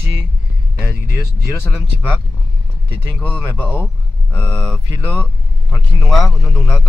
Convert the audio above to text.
Jerusalem chipak, Tetengkol maibao, field-o parking donga, uno dongna gita